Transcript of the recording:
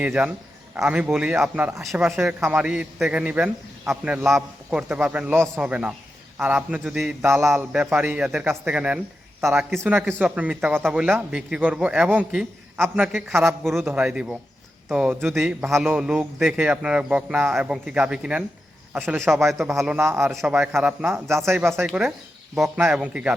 যান। আমি বলি আপনার আশেপাশের খামারি থেকে নেবেন, আপনি লাভ করতে পারবেন, লস হবে না। আর আপনি যদি দালাল ব্যাপারী এদের কাছ থেকে নেন, তারা কিছু না কিছু আপনার মিথ্যা কথা বইলা বিক্রি করব এবং কি আপনাকে খারাপ গরু ধরাই দিব। তো যদি ভালো লোক দেখে আপনারা বকনা এবং কি গাভী কিনেন, আসলে সবাই তো ভালো না আর সবাই খারাপ না, যাচাই বাছাই করে বকনা এবং কি গাভী।